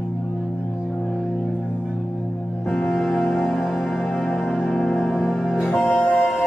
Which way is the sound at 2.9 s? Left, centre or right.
Centre.